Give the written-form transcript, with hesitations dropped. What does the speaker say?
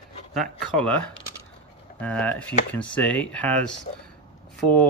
That collar, if you can see, has four